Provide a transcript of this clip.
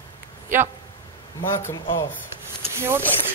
Ja. Maak hem af. Je hoort.